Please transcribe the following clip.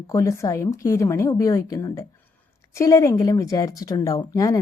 കൊലുസായും കീരിമണി ഉപയോഗിക്കുന്നുണ്ട്. ചിലരെങ്കിലും വിചാരിച്ചിട്ടുണ്ടാവും ഞാൻ.